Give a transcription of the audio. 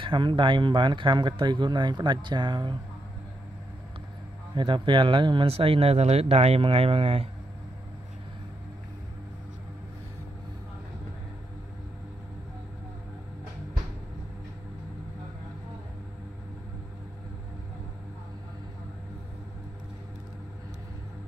ខំដៃមិនបានខំកតុយខ្លួនឯងផ្ដាច់ចោលហើយដល់ពេលឥឡូវមិនស្អីនៅតែលើដៃមួយថ្ងៃមួយថ្ងៃ។